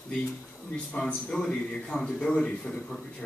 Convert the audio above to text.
The responsibility, the accountability for the perpetrators.